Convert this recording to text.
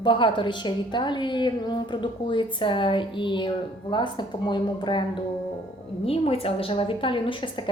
Багато речей в Італії продукується, і власник, по-моєму, бренду німець, але живе в Італії, ну щось таке.